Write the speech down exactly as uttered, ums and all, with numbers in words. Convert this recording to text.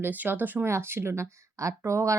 এসছে, অত সময় আসছিল না। আর টক আর।